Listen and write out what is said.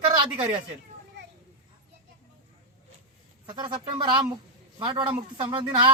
तर अधिकारी असेल. 17 सप्टेंबर हा मराठवाडा मुक्ती संग्राम दिन हा.